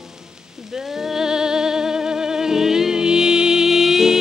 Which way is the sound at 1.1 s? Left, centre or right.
Centre.